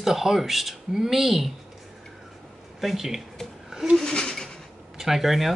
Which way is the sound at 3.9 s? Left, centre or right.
Centre.